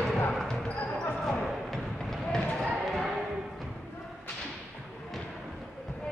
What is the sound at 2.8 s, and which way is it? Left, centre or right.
Music, centre.